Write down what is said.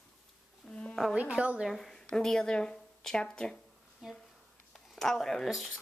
Oh, we killed her in the other chapter. Yep. Oh, whatever. Let's just.